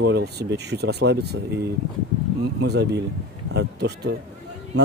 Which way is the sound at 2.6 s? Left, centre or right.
Right.